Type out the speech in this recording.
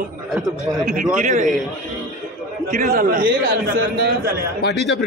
कितें चल्लां? एक आन्सर ना. पार्टीच्या.